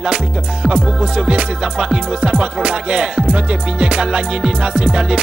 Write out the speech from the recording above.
L'Afrique pour vous sauver ses enfants innocents contre la guerre. Note biɲɛ kala ɲini na sindali.